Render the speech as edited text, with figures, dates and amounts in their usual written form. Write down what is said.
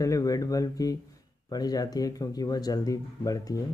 पहले wet bulb की पढ़ी जाती है क्योंकि वह जल्दी बढ़ती है।